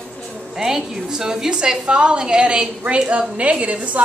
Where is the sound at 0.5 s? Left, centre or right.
Centre.